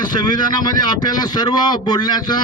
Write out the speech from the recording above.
संविधानामध्ये आपल्याला सर्व बोलण्याचा.